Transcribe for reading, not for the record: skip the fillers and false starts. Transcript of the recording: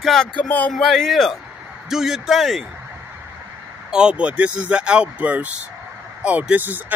Come on right here. Do your thing. Oh, but this is an outburst. Oh, this is